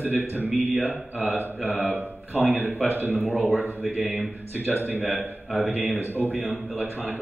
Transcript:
To media, calling into question the moral worth of the game, suggesting that the game is opium, electronic.